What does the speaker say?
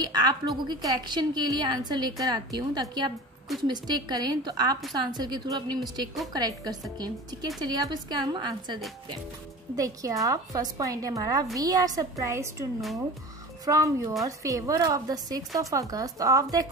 आप लोगों के करेक्शन के लिए आंसर लेकर आती हूँ ताकि आप कुछ मिस्टेक करें तो आप उस आंसर के थ्रू अपनी मिस्टेक को करेक्ट कर सकें। ठीक है, चलिए आप इसके हम आंसर देखते हैं। देखिए आप, फर्स्ट पॉइंट है हमारा, we are surprise to know from your favour of the 6th of August of the।